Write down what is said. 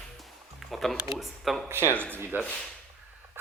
O, tam księżyc widać.